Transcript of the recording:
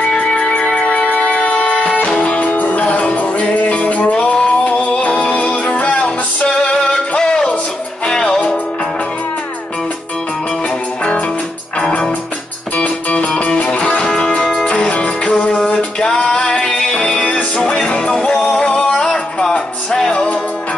Around the ring road, around the circles of hell. Did the good guys win the war? I can't tell.